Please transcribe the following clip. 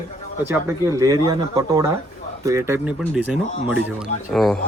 પછી આપણે કહીએ લેરિયા અને પટોળા, તો એ ટાઈપની પણ ડિઝાઇનો મળી જવાની છે.